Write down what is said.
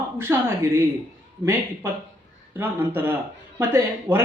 ಹುಷಾರಾಗಿರಿ ಮೇ 20ರ ನಂತರ. ಮತ್ತು ಹೊರ.